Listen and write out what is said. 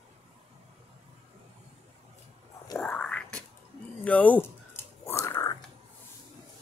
No.